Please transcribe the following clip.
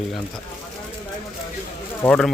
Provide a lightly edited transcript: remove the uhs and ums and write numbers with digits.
అంతా పౌడర్.